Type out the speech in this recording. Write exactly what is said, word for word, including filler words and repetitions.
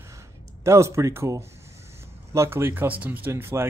That was pretty cool. Luckily, customs didn't flag.